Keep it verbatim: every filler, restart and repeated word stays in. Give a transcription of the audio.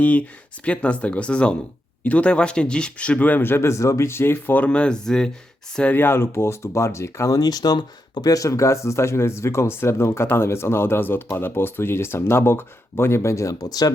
Z piętnastego sezonu. I tutaj właśnie dziś przybyłem, żeby zrobić jej formę z serialu po prostu bardziej kanoniczną. Po pierwsze, w Galaxy dostaliśmy tutaj zwykłą srebrną katanę, więc ona od razu odpada, po prostu idzie gdzieś tam na bok, bo nie będzie nam potrzebna.